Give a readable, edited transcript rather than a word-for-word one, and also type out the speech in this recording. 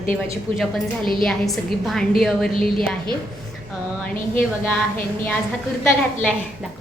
देवाची पूजा पण झालेली आहे, सगळी भांडी आवरलेली आहे. आणि हे बघा, ह्यांनी आज हा कुर्ता घातला आहे. दाखव.